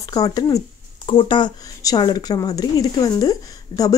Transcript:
Cotton with quota shawl இருக்கிற மாதிரி. இதுக்கு வந்து டபுள்.